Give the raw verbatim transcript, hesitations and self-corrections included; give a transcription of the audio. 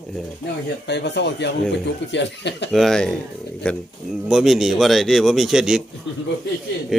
แนวเฮ็ดไปบ่เซาเที่ยมันบ่จุบเขียน เฮ้ยกันบ่มีหนี้บ่ได้เด้บ่มีเครดิต บ่มี เอ